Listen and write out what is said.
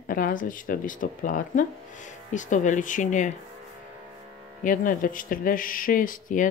Različite od istog platna, isto veličine, jedna je do 46,